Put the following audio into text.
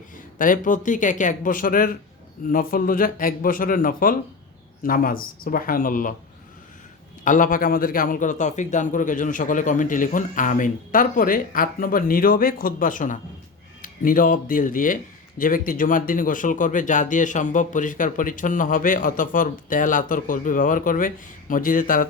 তাহলে প্রত্যেক একে এক বছরের নফল রোজা, এক বছরের নফল নামাজ। সুবহানাল্লাহ। আল্লাহ পাক আমাদেরকে আমল করার তৌফিক দান করুক, এর জন্য সকলে কমেন্টে লিখুন আমিন। তারপরে 8 নম্বর, নীরবে খুতবা শোনা। নীরব দিল দিয়ে যে ব্যক্তি জুমার দিন গোসল করবে, যা দিয়ে সম্ভব পরিষ্কার পরিচ্ছন্ন হবে, অতঃপর তেল আতর করবে, ব্যবহার করবে, মসজিদে তারা।